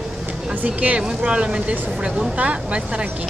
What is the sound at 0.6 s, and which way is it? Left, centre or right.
Speech, right.